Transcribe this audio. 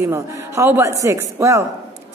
How about 6? Well,